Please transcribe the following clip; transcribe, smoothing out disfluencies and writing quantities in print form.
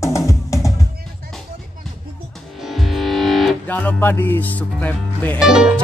Jangan lupa di subscribe BM.